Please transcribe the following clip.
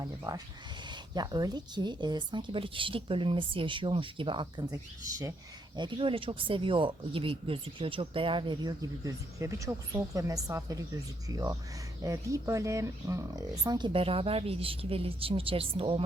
Var. Ya öyle ki sanki böyle kişilik bölünmesi yaşıyormuş gibi aklındaki kişi. Bir böyle çok seviyor gibi gözüküyor, çok değer veriyor gibi gözüküyor. Bir çok soğuk ve mesafeli gözüküyor. Bir böyle sanki beraber bir ilişki ve iletişim içerisinde olmak.